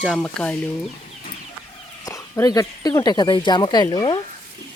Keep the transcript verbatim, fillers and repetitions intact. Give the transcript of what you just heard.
జామకాయలు మరి గట్టిగా ఉంటాయి కదా ఈ జామకాయలు.